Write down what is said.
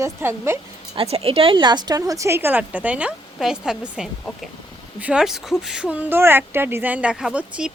থাকবে। আচ্ছা, এটাই লাস্ট ওয়ান হচ্ছে এই কালারটা, তাই না? প্রাইস থাকবে সেম। ওকে ভিউয়ার্স, খুব সুন্দর একটা ডিজাইন দেখাবো, চিপ।